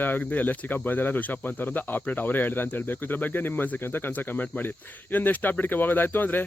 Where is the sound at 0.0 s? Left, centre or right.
Left.